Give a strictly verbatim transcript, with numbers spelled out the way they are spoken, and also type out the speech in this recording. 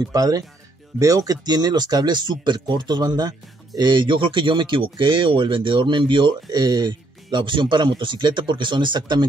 Padre. Veo que tiene los cables súper cortos, banda. Eh, yo creo que yo me equivoqué o el vendedor me envió eh, la opción para motocicleta porque son exactamente.